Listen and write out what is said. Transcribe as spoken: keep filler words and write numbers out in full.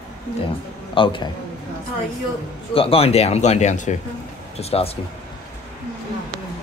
Down. Okay. Uh, you Go- going down. I'm going down too. Just asking.